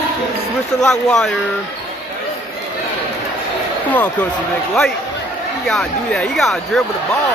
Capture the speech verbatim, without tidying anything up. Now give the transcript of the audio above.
Switch the lock wire. Come on, Coach Vic. Like, you gotta do that. You gotta dribble the ball.